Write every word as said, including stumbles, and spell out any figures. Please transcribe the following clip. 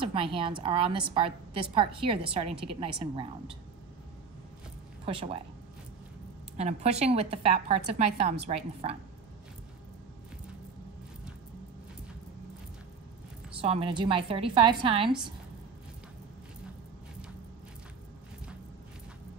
Of my hands are on this part, this part here that's starting to get nice and round. Push away. And I'm pushing with the fat parts of my thumbs right in the front. So I'm gonna do my thirty-five times.